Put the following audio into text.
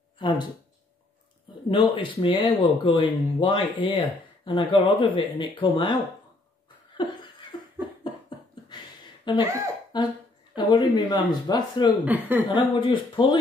I'd noticed my hair were going white here, and I got hold of it and it come out. And I were in my mum's bathroom and I was just pulling.